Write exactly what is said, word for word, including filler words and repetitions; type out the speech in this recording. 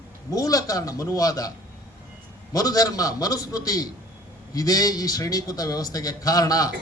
ಮೂಲ ಕಾರಣ ಮನುವಾದ, ಮನುಧರ್ಮ, ಮನುಸ್ಮೃತಿ, ಇದೇ ಈ ಶ್ರೇಣೀಕೃತ ವ್ಯವಸ್ಥೆಗೆ ಕಾರಣ.